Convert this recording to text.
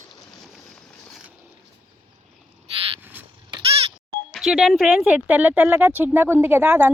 చూడండి ఫ్రెండ్స్, ఇటు తెల్ల తెల్లగా చిన్నగా ఉంది కదా,